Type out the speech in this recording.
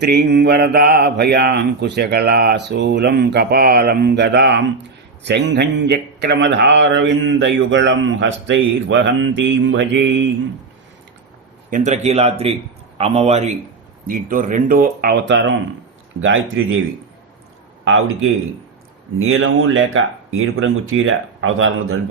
వరదాభయాంకుశకళాశూలం కపాలం గదాం శంఖం చక్రమధారవిందయుగళం హస్తైర్వహంతీం భజే. ఇంద్రకీలాద్రి అమ్మవారి దీంట్లో రెండో అవతారం గాయత్రీదేవి. ఆవిడికి నీలము లేక ఎరుపు రంగు చీర అవతారంలో.